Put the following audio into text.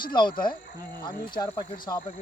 लावत आहे आम्ही, 4 पाकिट, 6 पाकिट.